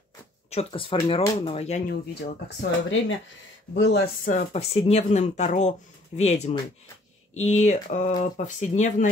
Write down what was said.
Четко сформированного я не увидела, как в свое время было с повседневным таро ведьмы и повседневной.